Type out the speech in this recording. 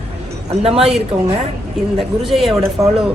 அந்த மாதிரி இருக்கவங்க இந்த குருஜையோட ஃபாலோ.